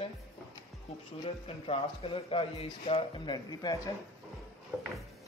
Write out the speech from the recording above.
खूबसूरत contrast colour का ये इसका एम्ब्रॉयडरी पैच है।